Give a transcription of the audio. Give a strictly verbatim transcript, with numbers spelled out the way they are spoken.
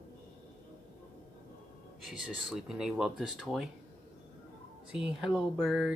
She's just sleeping. They love this toy. See, hello bird.